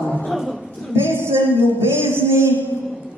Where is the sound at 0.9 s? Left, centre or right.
Right.